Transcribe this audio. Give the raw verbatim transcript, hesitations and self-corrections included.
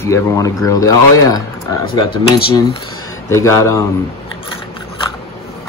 If you ever want to grill, they, oh yeah, I forgot to mention, they got um.